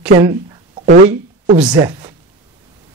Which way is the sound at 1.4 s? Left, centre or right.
Centre.